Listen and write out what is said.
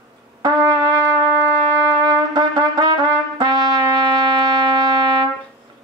(no speech)